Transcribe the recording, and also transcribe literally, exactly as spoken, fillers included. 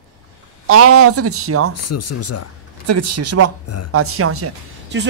啊，这个祁阳是是不是？这个祁是吧？嗯。啊，祁阳县就是。